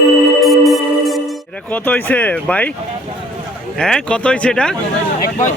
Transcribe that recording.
এটা কত হয়েছে ভাই? হ্যাঁ, কত হয়েছে এটা?